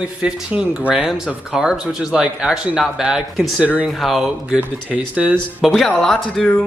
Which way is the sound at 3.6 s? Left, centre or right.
Centre.